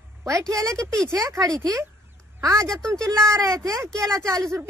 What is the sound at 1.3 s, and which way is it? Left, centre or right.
A woman's voice, right.